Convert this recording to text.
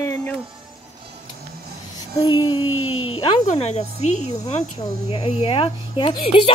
No. I'm gonna defeat you, huh, Charlie? Yeah. Is that